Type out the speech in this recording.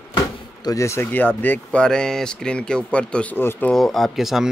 तो जैसे कि आप देख पा रहे हैं स्क्रीन के ऊपर, तो दोस्तों आपके सामने।